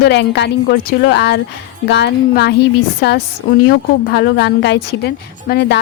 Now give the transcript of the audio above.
Anchoring করছিল। আর গান মাহি বিশ্বাস, উনিও খুব ভালো গান গাইছিলেন, মানে।